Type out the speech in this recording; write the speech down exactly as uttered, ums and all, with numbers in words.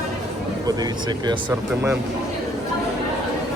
Подивіться, який асортимент.